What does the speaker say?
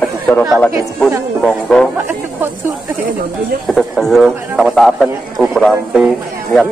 Adicara salajengipun sumangga kita sedaya sametaken ubarampe niat.